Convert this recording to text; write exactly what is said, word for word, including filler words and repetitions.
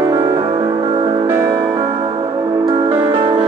(no speech)